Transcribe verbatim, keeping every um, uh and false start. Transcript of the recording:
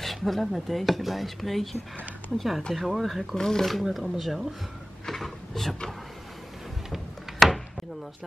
Spullen met deze erbij, spreetje. Want ja, tegenwoordig, hè, corona, doen we dat allemaal zelf. Zo. En dan als